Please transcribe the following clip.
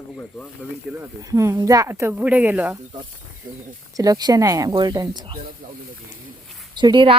नवीन केलं ना ते. जा तो पुढे गेलो. लक्ष नाही गोल्डनचं. सुडी.